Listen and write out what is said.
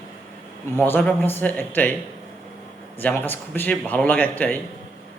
মজার ব্যাপার হচ্ছে একটাই যে আমার কাছে খুব বেশি ভালো লাগে একটাই।